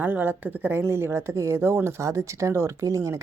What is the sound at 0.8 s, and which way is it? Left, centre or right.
Speech, right.